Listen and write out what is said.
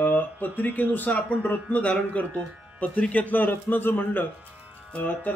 पत्रिकेनुसार आपण रत्न धारण करतो. पत्रिकेतलं रत्न जर म्हणलं तर